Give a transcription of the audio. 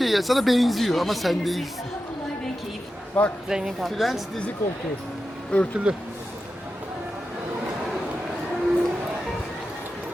Sana benziyor ama sen değilsin. Bak Zengin kaktüsü. Friends dizi koltuğu. Örtülü.